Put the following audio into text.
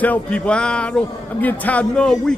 Tell people, I'm getting tired. No, we